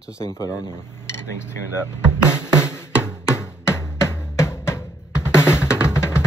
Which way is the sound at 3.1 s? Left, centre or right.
Centre.